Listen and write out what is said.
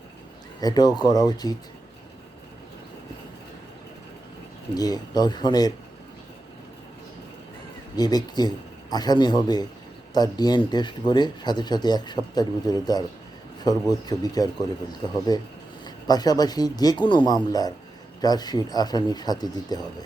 এটাও করা উচিত যে ধর্ষণের যে ব্যক্তি আসামি হবে তার ডিএনএ টেস্ট করে সাথে সাথে এক সপ্তাহের ভিতরে তার সর্বোচ্চ বিচার করে ফেলতে হবে। পাশাপাশি যে কোনো মামলার চার্জশিট আসামির সাথে দিতে হবে।